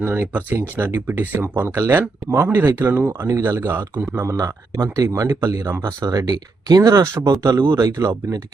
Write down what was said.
కేంద్రాన్ని పరిశీలించిన deputy CM Pawan Kalyan మామిడి రైతులను అన్ని విధాలుగా ఆదుకుంటున్నామన్న మంత్రి మండిపల్లి రాంప్రసాద్ రెడ్డి. కేంద్ర రాష్ట్ర ప్రభుత్వాలు రైతుల అభ్యున్నతికి